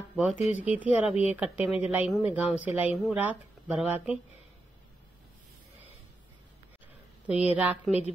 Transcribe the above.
बहुत यूज की थी। और अब ये कट्टे में जो लाई हूँ मैं गांव से लाई हूँ राख भरवा के। तो ये राख मेरी।